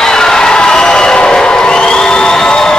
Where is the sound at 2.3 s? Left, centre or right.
Left.